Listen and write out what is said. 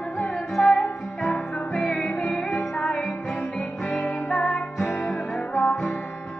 The little Tess got so very, very tired, then they came back to the rock.